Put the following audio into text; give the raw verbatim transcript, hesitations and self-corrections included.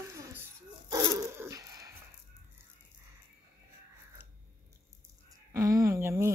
Mmm, yummy.